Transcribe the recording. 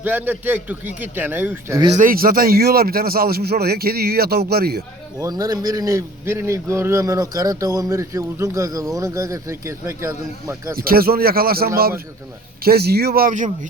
Ben de tek tük iki tane, üç tane. Bizde hiç zaten yiyorlar, bir tanesi alışmış orada. Ya kedi yiyor ya tavuklar yiyor. Onların birini görüyorum ben, o kara tavuğun birisi uzun gagalı. Onun gagasını kesmek lazım makasla. Kes onu yakalarsan Tırnağı be abicim. makasına. Kes, yiyor be abicim.